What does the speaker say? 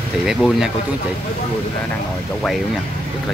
Thì bé Bull nha cô chú anh chị, bé Bull đang ngồi chỗ quầy luôn nha, rất là.